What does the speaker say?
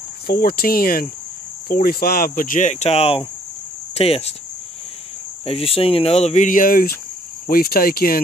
410 45 projectile test. As you've seen in the other videos, we've taken